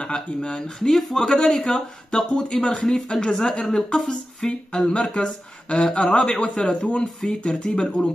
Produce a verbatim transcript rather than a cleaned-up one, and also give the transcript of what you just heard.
مع إيمان خليف. وكذلك تقود إيمان خليف الجزائر للقفز في المركز الرابع والثلاثون في ترتيب الأولمبي.